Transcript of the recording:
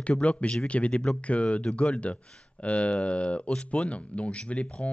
Quelques blocs, mais j'ai vu qu'il y avait des blocs de gold au spawn, donc je vais les prendre.